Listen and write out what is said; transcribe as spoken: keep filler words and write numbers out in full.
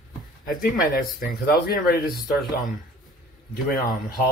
I think my next thing, because I was getting ready to start um doing um.